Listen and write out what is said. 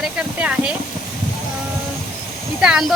कार्यकर्ते आहे. इथे आंदोलन.